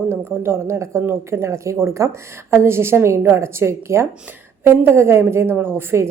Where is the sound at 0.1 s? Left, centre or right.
Right.